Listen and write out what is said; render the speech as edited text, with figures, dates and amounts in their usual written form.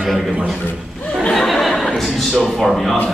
I gotta get my script. Because he's so far beyond that.